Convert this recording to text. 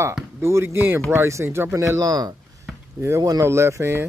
Do it again, Bryson. Jump in that line. Yeah, there wasn't no left hand.